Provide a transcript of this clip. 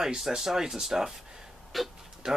Their size and stuff.